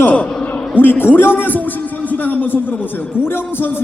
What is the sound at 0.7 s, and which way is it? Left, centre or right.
A man's voice, left.